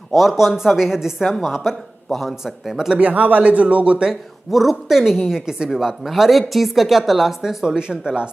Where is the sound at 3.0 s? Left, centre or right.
Right.